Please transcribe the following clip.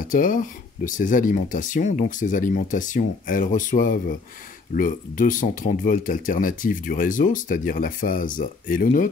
De ces alimentations. Donc ces alimentations, elles reçoivent le 230 volts alternatif du réseau, c'est-à-dire la phase et le neutre.